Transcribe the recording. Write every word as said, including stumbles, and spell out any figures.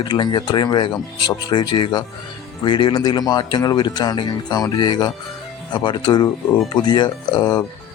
ചെയ്തിട്ടില്ലെങ്കിൽ എത്രയും വേഗം സബ്സ്ക്രൈബ് ചെയ്യുക. വീഡിയോയിൽ എന്തെങ്കിലും മാറ്റങ്ങൾ വരുത്താനുണ്ടെങ്കിൽ കമൻറ്റ് ചെയ്യുക. അപ്പോൾ അടുത്തൊരു പുതിയ.